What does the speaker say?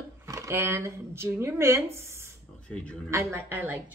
And Junior Mints. Okay, Junior. I like.